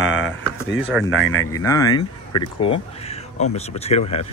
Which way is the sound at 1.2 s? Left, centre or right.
Centre.